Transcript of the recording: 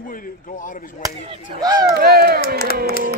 Would go out of his way to make sure. There we go.